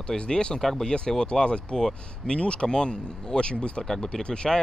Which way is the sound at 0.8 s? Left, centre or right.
Centre.